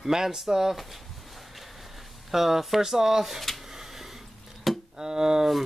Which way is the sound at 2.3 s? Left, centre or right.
Centre.